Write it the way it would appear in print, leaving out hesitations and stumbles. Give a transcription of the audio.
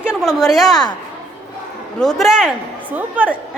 Chicken குழம்பு வரையா? Rudran super.